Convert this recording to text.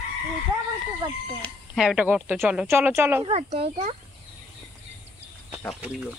হ্যাঁ ওটা গর্ত, চলো চলো চলো।